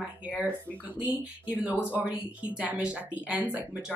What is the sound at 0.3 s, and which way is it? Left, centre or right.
Speech, centre.